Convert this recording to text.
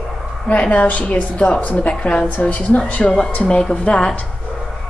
Right now she hears the dogs in the background, so she's not sure what to make of that.